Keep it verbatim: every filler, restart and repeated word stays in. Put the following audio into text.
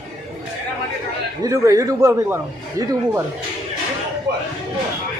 YouTube YouTube પર મૂકવાનું, YouTube ઉપર.